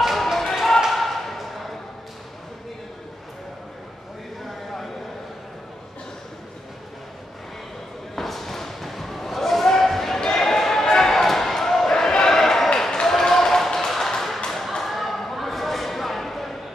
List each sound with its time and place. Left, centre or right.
0.0 s basketball bounce: centre
0.7 s ping: centre
8.2 s basketball bounce: centre
14.5 s a sound: centre